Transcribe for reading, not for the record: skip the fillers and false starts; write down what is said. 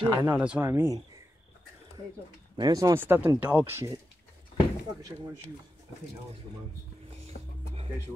I know, that's what I mean. Maybe someone stepped in dog shit. I fucking check my shoes. I think that was the most. Okay, so.